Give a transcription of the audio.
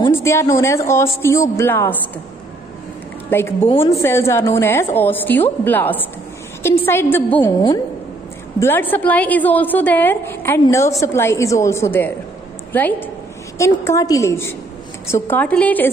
They are known as osteoblast. Like bone cells are known as osteoblast. Inside the bone, blood supply is also there and nerve supply is also there, right? In cartilage, so cartilage is